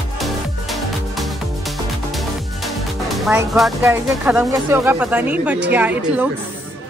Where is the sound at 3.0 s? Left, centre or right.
Centre.